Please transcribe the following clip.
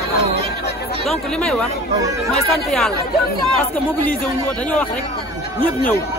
Donc li may wax mooy sant Yàlla, parce que mobilisé wuñu woon, dañoo wax rek ñëpp ñëw.